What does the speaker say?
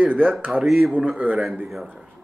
Bir de karibunu öğrendik arkadaşlar.